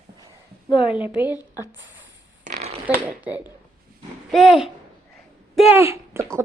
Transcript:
Böyle bir at. Bu da gösterelim. De. De.